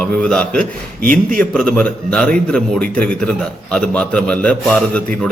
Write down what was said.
அமைவதாக இந்திய பிரதமர் நரேந்திர மோடி தெரிவித்திருந்தார். அது மாத்திரமல்ல, பாரதத்தினுடைய